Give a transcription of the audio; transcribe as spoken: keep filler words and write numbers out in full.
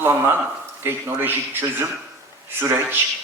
Kullanılan teknolojik çözüm, süreç.